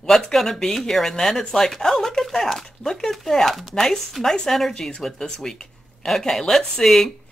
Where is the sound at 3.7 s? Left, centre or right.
Centre.